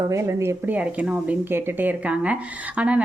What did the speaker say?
துவையல் வந்து எப்படி அரைக்கணும் அப்படின்னு கேட்டுகிட்டே இருக்காங்க. ஆனால்